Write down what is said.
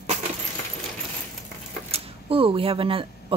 Ooh, we have another.